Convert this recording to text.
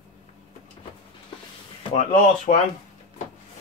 Right, last one.